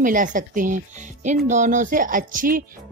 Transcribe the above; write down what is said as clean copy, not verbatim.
मिला सकते हैं। इन दोनों से अच्छी।